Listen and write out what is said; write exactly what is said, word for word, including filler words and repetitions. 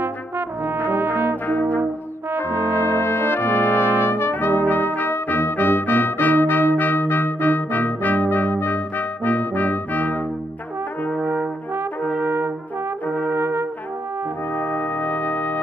(no speech)